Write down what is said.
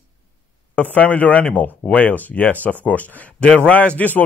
A familiar animal, whales, yes, of course. They rise, this